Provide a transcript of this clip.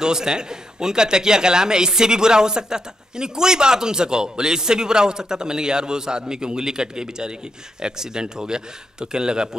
दोस्त हैं, उनका तकिया कलाम है, इससे भी बुरा हो सकता था। यानी कोई बात उनसे कहो, बोले इससे भी बुरा हो सकता था। मैंने कहा यार वो उस आदमी की उंगली कट गई बेचारे की, एक्सीडेंट हो गया। तो कहने लगा।